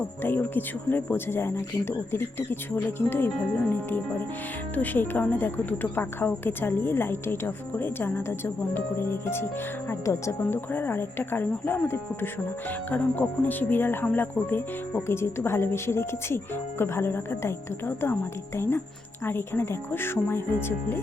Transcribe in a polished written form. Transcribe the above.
তাই ওর কিছু হলে বোঝা যায় না, কিন্তু অতিরিক্ত কিছু হলে কিন্তু এইভাবেও নেতিয়ে পড়ে। তো সেই কারণে দেখো দুটো পাখা ওকে চালিয়ে light tight of করে জানলা দরজা বন্ধ করে রেখেছি। আর দরজা বন্ধ করার আরেকটা কারণ হলো আমাদের পুটুসোনা, কারণ কখন এসে বিড়াল হামলা করবে, ওকে যেহেতু ভালোবেসে রেখেছি, ওকে ভালো রাখার দায়িত্বটাও তো আমাদের, তাই না? আর এখানে দেখো সময় হয়েছে বলে।